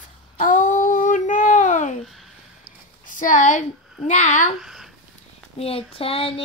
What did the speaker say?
Oh no! So now we are turning.